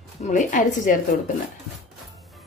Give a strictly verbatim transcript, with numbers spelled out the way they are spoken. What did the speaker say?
നമ്മൾ അരച്ച് ചേർത്ത് കൊടുക്കുന്നത്.